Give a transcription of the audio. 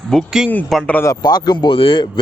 Booking பண்ணுறதை பார்க்கும்போது.